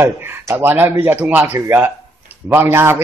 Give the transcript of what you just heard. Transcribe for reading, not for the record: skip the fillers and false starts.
Các bạn ơi, bây giờ Thùng Hoàng thử vào nhà.